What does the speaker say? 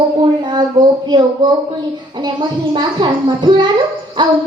ગોકુળના ગોપીઓ, ગોકુલી અને મહી માખણ મથુરાનું આવું.